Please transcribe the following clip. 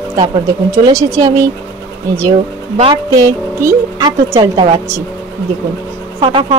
তারপর দেখুন চলে এসেছি আমি এই যে বাড়তে কি আতপ চালটা বাটছি। দেখুন ফটাফট।